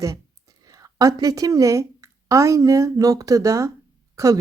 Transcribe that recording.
Atletimle aynı noktada kalıyor.